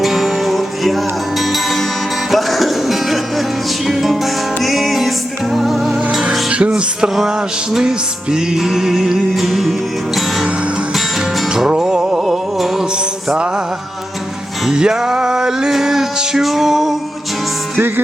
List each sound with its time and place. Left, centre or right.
0.0 s music: centre
6.5 s music: right; by 9.7 s centre
11.5 s music: centre
12.2 s a sound: centre
14.7 s music: centre
17.7 s music: right